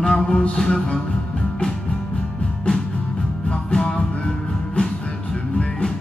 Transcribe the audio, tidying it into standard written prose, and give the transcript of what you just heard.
I was 7, my father said to me,